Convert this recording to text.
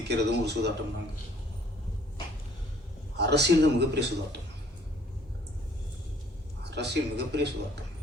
இருக்கிறதும் ஒரு சூதாட்டம் தாங்க. அரசியல் தான் மிகப்பெரிய சூதாட்டம். அரசியல் மிகப்பெரிய சூதாட்டம்.